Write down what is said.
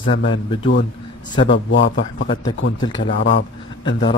الزمن بدون سبب واضح، فقد تكون تلك الأعراض انذارات.